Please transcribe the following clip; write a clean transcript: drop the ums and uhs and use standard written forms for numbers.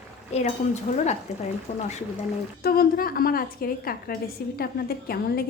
এরকম ঝোলও রাখতে পারেন, কোনো অসুবিধা নেই। তো বন্ধুরা, আমার আজকের এই কাঁকড়া রেসিপিটা আপনাদের কেমন লেগেছে?